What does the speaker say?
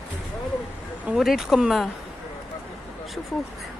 نوري لكم، شوفوا.